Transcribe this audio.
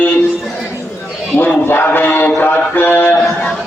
உன் ஜாகையை காக்க.